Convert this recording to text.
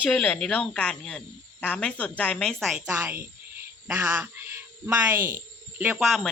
ช่วยเหลือในเรื่องของการเงินนะไม่สนใจไม่ใส่ใจ นะคะ ไม่เรียกว่าเหมือน